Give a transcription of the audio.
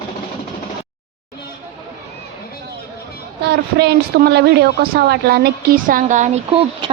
तर फ्रेंड्स, तुम्हाला व्हिडिओ कसा वाटला नक्की सांगा आणि खूप छान.